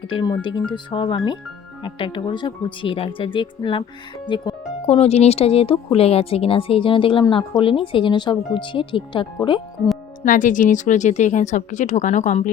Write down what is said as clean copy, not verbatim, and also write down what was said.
এটার মধ্যে কিন্তু সব আমি একটা একটা করে সব গুছিয়ে রাখছি। আর দেখলাম যে কোনো জিনিসটা যেহেতু খুলে গেছে কিনা, সেই জন্য দেখলাম না খোলেনি, সেই জন্য সব গুছিয়ে ঠিকঠাক করে না যে জিনিসগুলো যেহেতু এখানে সব কিছু ঢোকানো কমপ্লিট।